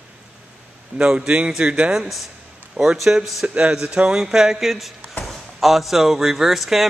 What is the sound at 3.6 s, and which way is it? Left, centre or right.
A man's voice, centre.